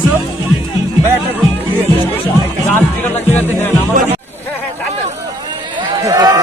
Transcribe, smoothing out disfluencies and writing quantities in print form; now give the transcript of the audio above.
ভাই একটা।